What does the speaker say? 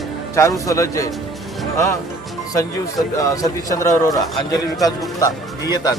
चारू सलज जैन, संजीव सतीशचंद्र अरोरा, अंजली विकास गुप्ता हे येतात.